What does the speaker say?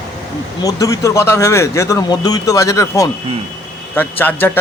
মধ্যবিত্তর কথা ভেবে, যেহেতু মধ্যবিত্ত বাজেটের ফোন, তার চার্জারটা।